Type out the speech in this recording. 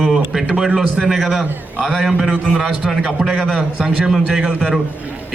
పెట్టుబడులు వస్తేనే కదా ఆదాయం పెరుగుతుంది రాష్ట్రానికి, అప్పుడే కదా సంక్షేమం చేయగలుగుతారు.